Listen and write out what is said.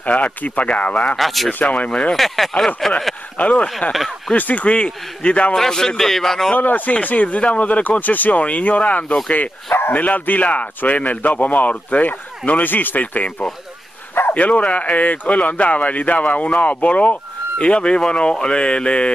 A chi pagava, Ah, certo. Diciamo in maniera... Allora questi qui gli davano Trascendevano. No, sì, gli davano delle concessioni, ignorando che nell'aldilà, cioè nel dopo morte, non esiste il tempo. E allora quello andava e gli dava un obolo e avevano le